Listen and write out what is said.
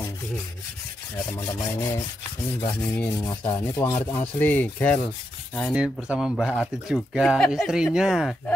Ya teman-teman, ini Mbah Mimin Ngosa. Ini tuang arit asli, gel. Nah, ini bersama Mbah Ati juga, istrinya.